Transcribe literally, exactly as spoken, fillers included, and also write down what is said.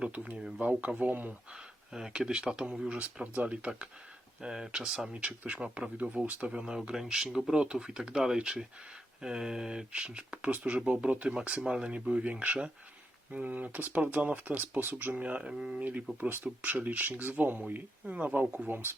Obrotów, nie wiem, wałka, WOMu. E, Kiedyś tato mówił, że sprawdzali tak e, czasami, czy ktoś ma prawidłowo ustawiony ogranicznik obrotów i tak dalej, czy, e, czy po prostu, żeby obroty maksymalne nie były większe. Mm, To sprawdzano w ten sposób, że mia- mieli po prostu przelicznik z WOMu i na wałku WOM.